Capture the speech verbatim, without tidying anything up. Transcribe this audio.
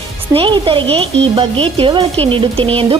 ಸ್ನೇಹಿತರಿಗೆ ಈ ಬಗ್ಗೆ ತಿಳುವಳಿಕೆ ನೀಡುತ್ತೇನೆ ಎಂದು.